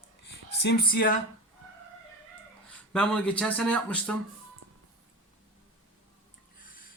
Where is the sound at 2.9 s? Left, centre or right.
Centre.